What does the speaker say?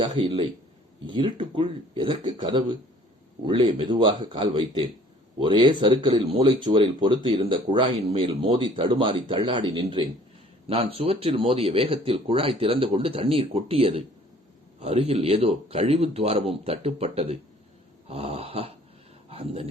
இல்லை. இருட்டுக்குள் எதற்கு கதவு? உள்ளே மெதுவாக கால் வைத்தேன். ஒரே சறுக்கலில் மூளைச் சுவரில் பொருத்தி இருந்த குழாயின் மேல் மோதி தடுமாறி தள்ளாடி நின்றேன். நான் சுவற்றில் மோதிய வேகத்தில் குழாய் திறந்து கொண்டு தண்ணீர் கொட்டியது. அருகில் ஏதோ கழிவு துவாரமும் தட்டுப்பட்டது. ஆஹா, அந்த